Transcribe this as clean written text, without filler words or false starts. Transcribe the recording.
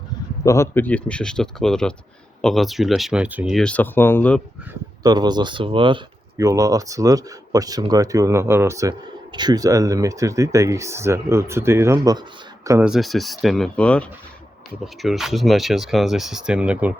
Rahat bir 70-80 kvadrat ağac gül əkmək üçün yer saxlanılıb. Darvazası var, yola açılır. Bakı-Sumqayıt yolunun arası 250 metrdir. Dəqiq sizə ölçü deyirəm. Bax, kanalizasiya sistemi var. Bax, görürsünüz, mərkəzi kanalizasiya sistemində qurub.